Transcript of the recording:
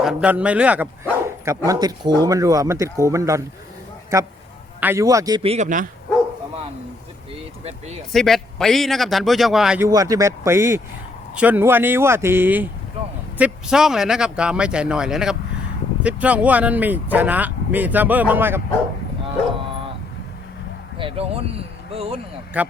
ดอนไม่เลือกกับมันติดขูมันรัวมันติดขูมันดอน กับอายุว่ากี่ปีกับนะ ประมาณ10 ปี11 ปีครับ 11 ปีนะครับท่านผู้ชมว่าอายุว่า11 ปี ชนวัวนี้วัวที ร่องครับ 12เลยนะครับก็ไม่ใจหน่อยเลยนะครับ12วัวนั้นมีชนะมีเสมอบ้างไหมครับ แผ่ตรงหุ้นเบอร์หุ้นครับ ครับ